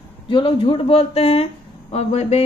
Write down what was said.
जो लोग झूठ बोलते हैं और।